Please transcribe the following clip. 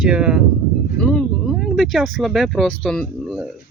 Ну, як дитя слабе просто.